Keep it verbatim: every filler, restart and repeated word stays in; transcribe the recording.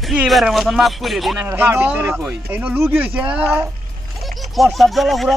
এইবারের মতন মাফ করে দিন, হাউডি ধরে কই। এই লুগি হইছে প্রস্রাব জ্বালা পুরা।